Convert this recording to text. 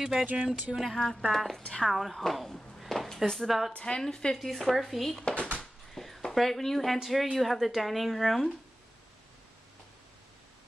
2-bedroom, 2.5 bath townhome. This is about 1050 square feet. Right when you enter, you have the dining room.